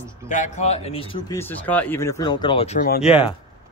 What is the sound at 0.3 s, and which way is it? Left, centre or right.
Speech, left.